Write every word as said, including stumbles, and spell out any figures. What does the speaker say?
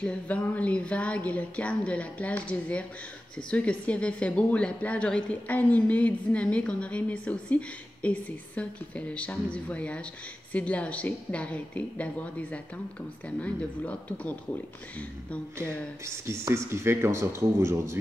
Le vent, les vagues et le calme de la plage déserte. C'est sûr que s'il avait fait beau, la plage aurait été animée, dynamique, on aurait aimé ça aussi. Et c'est ça qui fait le charme du voyage, c'est de lâcher, d'arrêter, d'avoir des attentes constamment et de vouloir tout contrôler. Donc, euh, Ce qui, c'est ce qui fait qu'on se retrouve aujourd'hui.